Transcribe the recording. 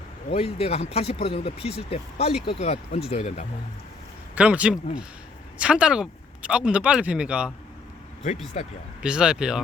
5일대가 한 80% 정도 피었을 때 빨리 꺾어가 얹어줘야 된다고. 그러면 지금 산딸하고 조금 더 빨리 핍니까? 거의 비슷하게 피어. 비슷하게 피요.